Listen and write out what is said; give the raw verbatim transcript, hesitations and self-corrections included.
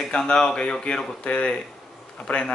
El candado que yo quiero que ustedes aprendan.